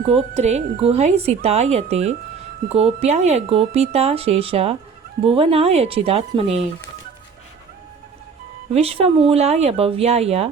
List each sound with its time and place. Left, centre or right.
0.0 s speech: right
8.7 s speech: right